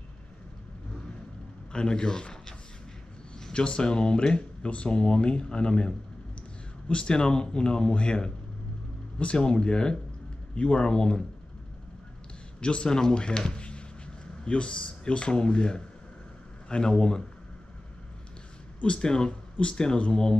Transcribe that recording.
I'm a girl. Yo soy un hombre. Eu sou um homem. I'm a man. Usted es una mujer. Você é uma mulher. You are a woman. Yo soy una mujer. Eu sou uma mulher. I'm a woman. Usted es un